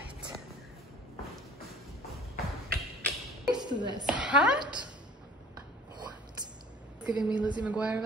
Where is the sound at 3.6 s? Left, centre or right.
Centre.